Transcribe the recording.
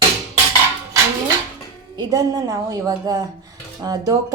ಇನ್ನು ಇದನ್ನು ನಾವು ಇವಾಗ.